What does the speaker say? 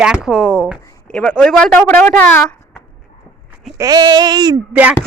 দেখো, এবার ওই বলটা উপরে ওঠা। এই দেখো।